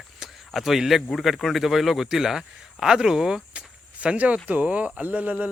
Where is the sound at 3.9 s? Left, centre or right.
Right.